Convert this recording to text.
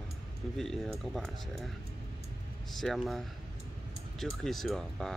Quý vị các bạn sẽ xem trước khi sửa và.